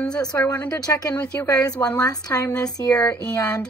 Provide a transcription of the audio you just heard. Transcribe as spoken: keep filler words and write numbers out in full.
So I wanted to check in with you guys one last time this year and